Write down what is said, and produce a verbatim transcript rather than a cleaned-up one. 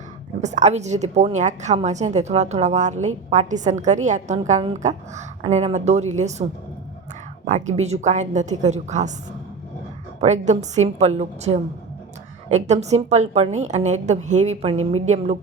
બસ આવી જ રીતે પોની આખામાં છે ને તે થોડા થોડા વાર લઈ પાર્ટીશન કરી આ તનકા નનકા અને એનામાં દોરી લેશું. બાકી બીજું કાંઈ જ નથી કર્યું ખાસ, પણ એકદમ સિમ્પલ લુક છે એમ. એકદમ સિમ્પલ પણ નહીં અને એકદમ હેવી પણ નહીં, મીડિયમ લુક.